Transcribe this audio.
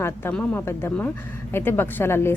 అత్తమ్మ, మా పెద్దమ్మ అయితే భక్షాలు.